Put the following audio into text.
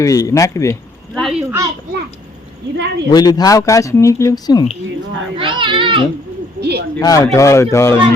નાખી દે. બોલ્યું થાવ કાશ નીકળ્યું શું? હા, ધોળું ધોળું.